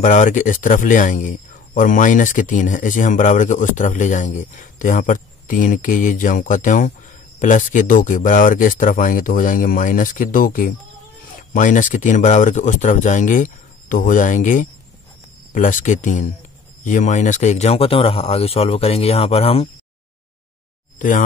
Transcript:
बराबर के इस तरफ ले आएंगे और माइनस के 3 है इसे हम बराबर के उस तरफ ले जाएंगे। तो यहाँ पर 3 के ये ज्यों का त्यों प्लस के 2 के बराबर के इस तरफ आएंगे तो हो जाएंगे माइनस के 2 के, माइनस के 3 बराबर के उस तरफ जाएंगे तो हो जाएंगे प्लस के 3। ये माइनस का एक ज्यों का त्यों रहा। आगे सॉल्व करेंगे यहाँ पर हम, तो यहाँ।